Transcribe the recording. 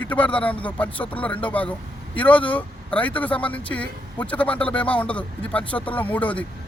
గిట్టుబాటు ధర ఉండదు, పంచసూత్రంలో రెండో భాగం. ఈరోజు రైతుకు సంబంధించి ఉచిత పంటల బీమా ఉండదు, ఇది పంచసూత్రంలో మూడోది.